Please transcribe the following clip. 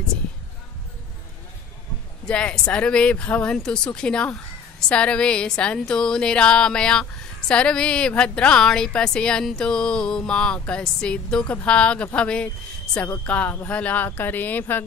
जी। जय। सर्वे भवन्तु सुखिनः, सर्वे सन्तु निरामया, सर्वे भद्राणि पश्यन्तु, मा कश्चित् दुःखभाग् भवेत्। सबका भला करें भगवान।